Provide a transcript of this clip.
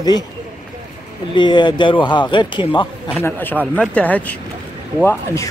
هذه اللي داروها غير كيما هنا، الأشغال ما انتهتش. ونشوف.